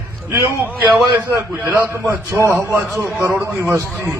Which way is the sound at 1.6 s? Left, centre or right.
Right.